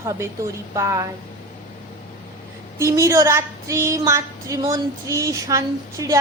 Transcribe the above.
হবে তরি পার। তিমির রাত্রি মাতৃমন্ত্রী সাঞ্চিড়া।